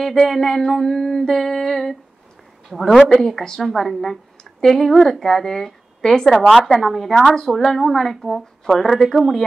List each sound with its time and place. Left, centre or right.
0.0 s a woman's voice: centre
6.8 s speech: centre
7.2 s a woman's voice: centre
7.5 s speech: centre